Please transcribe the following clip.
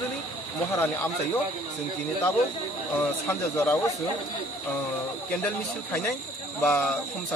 Maharani amchaio chwng tini tabuk sanja jorao chwng candle misil khainai ba khumsa.